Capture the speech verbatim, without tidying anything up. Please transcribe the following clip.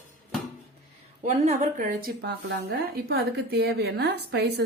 One hour கழிச்சு பார்க்கலாங்க. இப்போ அதுக்கு தேவையான ஸ்பைசஸ்.